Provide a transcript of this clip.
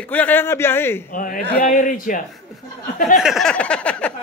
Kuya, kaya nga biyahe. Oh, eh, biyahe rin siya.